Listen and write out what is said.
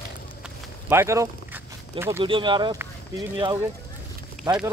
Bye करो, देखो video में आ रहे हो, टीवी में आओगे, बाय करो।